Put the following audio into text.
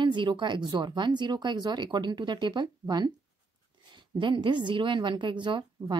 And 0 का XOR 1, 0 का XOR according to the table 1, then this 0 and 1 का XOR 1।